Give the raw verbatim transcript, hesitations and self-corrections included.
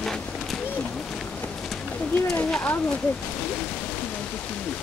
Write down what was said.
Gehen wir nachher auch noch hin.